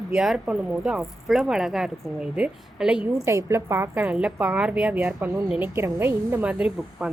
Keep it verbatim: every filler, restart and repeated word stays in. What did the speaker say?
Wear பண்ணும்போது அவ்வளோ அழகாக இருக்குங்க இது. நல்லா யூ டைப்பில் பார்க்க நல்ல பார்வையாக வியர் பண்ணணும்னு நினைக்கிறவங்க இந்த மாதிரி புக்.